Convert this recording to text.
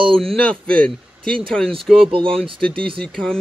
Oh, nothing. Teen Titans Go belongs to DC Comics.